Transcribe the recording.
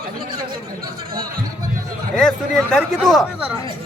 ए सुनील, धर की तू.